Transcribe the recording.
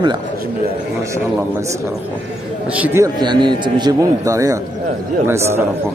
جملة. ما شاء الله، الله يسخر أخويا. هادشي ديالك يعني انت مجيبو من الدار ياك؟ الله يسخر أخويا.